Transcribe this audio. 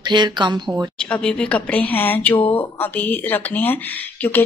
फिर कम हो। अभी भी कपड़े हैं जो अभी रखने हैं क्योंकि।